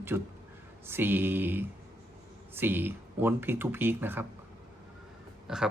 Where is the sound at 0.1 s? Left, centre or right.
Centre.